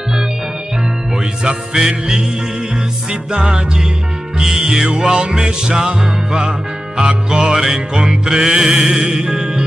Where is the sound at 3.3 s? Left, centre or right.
Centre.